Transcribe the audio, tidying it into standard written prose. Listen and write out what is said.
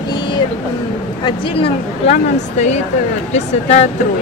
И отдельным планом стоит Пресвятая Троица.